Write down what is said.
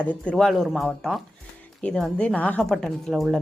அது திருவாரூர் மாவட்டம். இது வந்து நாகப்பட்டினத்தில் உள்ள.